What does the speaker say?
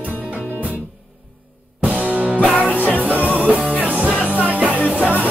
パルチェンドささやいた。